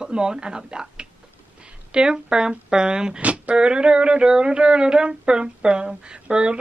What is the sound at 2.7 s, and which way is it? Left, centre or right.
Speech, right.